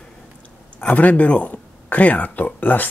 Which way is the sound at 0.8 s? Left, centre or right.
Left.